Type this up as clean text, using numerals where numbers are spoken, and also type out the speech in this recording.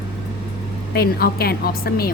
เป็น organ of smell.